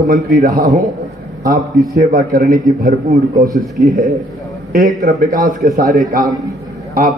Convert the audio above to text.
मंत्री रहा हूं, आपकी सेवा करने की भरपूर कोशिश की है। एक तरफ विकास के सारे काम आप।